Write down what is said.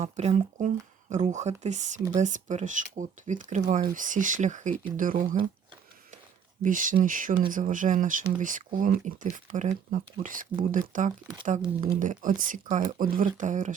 Напрямку рухатись без перешкод. Відкриваю всі шляхи і дороги. Більше ніщо не заважає нашим військовим іти вперед на Курськ. Буде так і так буде. Отсікаю, одвертаю.